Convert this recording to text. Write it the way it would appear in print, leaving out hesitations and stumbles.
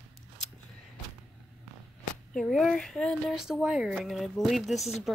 Here we are, and there's the wiring, and I believe this is